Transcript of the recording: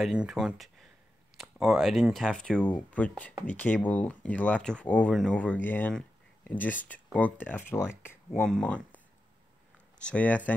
I didn't want, or I didn't have to put the cable in the laptop over and over again. It just worked after like 1 month. So yeah, thanks.